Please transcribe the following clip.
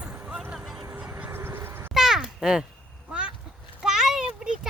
ஆ. காலை எப்படி?